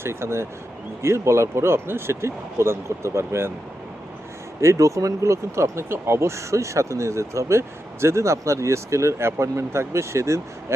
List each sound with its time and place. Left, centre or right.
0.0 s speech: right
4.6 s speech: right